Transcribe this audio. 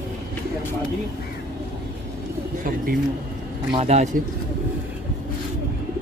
মাদি সব ডিম মাদা আছে।